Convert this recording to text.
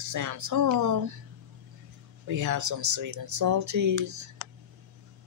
Sam's Hall. We have some sweet and salties.